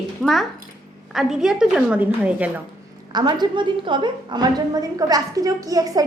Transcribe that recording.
মা আর দিদিয়ার তো জন্মদিন হয়ে গেল, আমার জন্মদিন কবে? আমার জন্মদিন কবে? আজকে যে কি এক্সাইটেড।